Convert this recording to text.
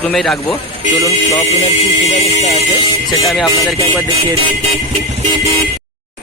রুমেই রাখবো। চলুন, ক্লক রুমের কী সুব্যবস্থা আছে সেটা আমি আপনাদেরকে একবার দেখিয়ে দিই।